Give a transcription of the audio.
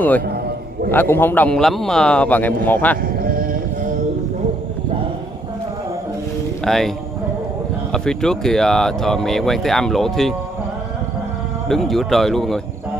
Mọi người. Cũng không đông lắm vào ngày mùng 1 ha. Đây, ở phía trước thì thờ mẹ Quan Thế Âm Lộ Thiên đứng giữa trời luôn mọi người.